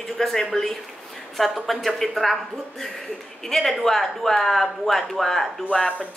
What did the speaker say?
Juga saya beli satu penjepit rambut. Ini ada dua buah, dua.